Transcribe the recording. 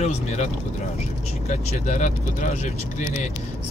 Preuzme Ratko Dražević i kad će da Ratko Dražević krene.